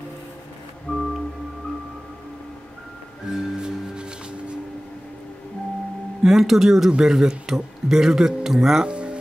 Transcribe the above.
モントリオールベルベットが。